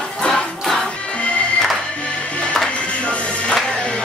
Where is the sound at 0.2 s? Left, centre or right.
Centre.